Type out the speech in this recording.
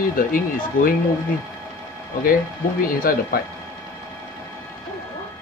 The ink is going moving, okay, moving inside the pipe.